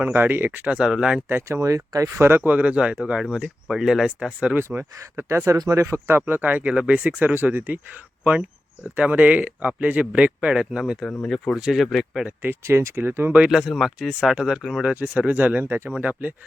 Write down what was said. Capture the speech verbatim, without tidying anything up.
पण गाडी एक्स्ट्रा चालवला आणि त्याच्यामुळे काही फरक वगैरे जो आहे तो गाडीमध्ये पडलेला आहे त्या सर्व्हिसमुळे. तर त्या सर्व्हिसमध्ये फक्त आपलं काय केलं, बेसिक सर्व्हिस होती ती, पण त्यामध्ये आपले जे ब्रेक पॅड आहेत ना मित्रांनो, म्हणजे पुढचे जे ब्रेक पॅड आहेत ते चेंज केले. तुम्ही बघितलं असेल, मागची जी साठ हजार किलोमीटरची सर्व्हिस झाली आणि त्याच्यामध्ये आपले.